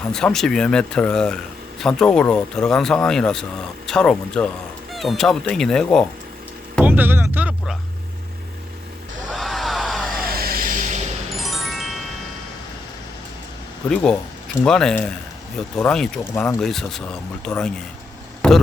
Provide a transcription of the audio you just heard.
한 30여 미터를 산 쪽으로 들어간 상황이라서 차로 먼저 좀 잡아 당기내고 봄대 그냥 들어뿌라. 그리고 중간에 이 도랑이 조그만한 거 있어서 물도랑이.